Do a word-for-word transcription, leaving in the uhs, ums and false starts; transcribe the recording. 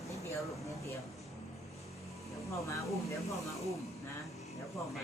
นิดเดียวลูกนิดเดียว เดี๋ยวพ่อมาอุ้มเดี๋ยวพ่อมาอุ้มนะเดี๋ยวพ่อมา